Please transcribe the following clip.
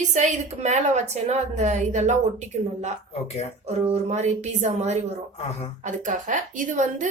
சீஸை இதுக்கு மேல வச்சேன்னா அந்த இதெல்லாம் ஒட்டிக்கும் நல்லா. ஓகே. ஒரு மாதிரி பீஸா மாதிரி வரும். அதுக்காக இது வந்து.